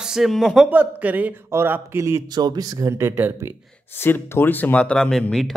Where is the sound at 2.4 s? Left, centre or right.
Right.